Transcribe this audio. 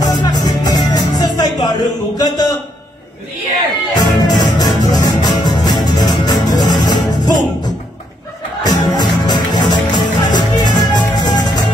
Să stai doar în bucătă. Punct.